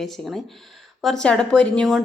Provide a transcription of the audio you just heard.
വെച്ചിരിക്കണ്. കുറച്ചവിടെ പൊരിഞ്ഞും കൊണ്ട്.